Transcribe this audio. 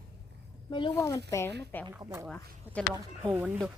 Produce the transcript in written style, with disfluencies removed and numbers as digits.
ไม่รู้ว่ามันแปลกไม่แปลกผมก็ไม่รู้นะจะลองโหนดู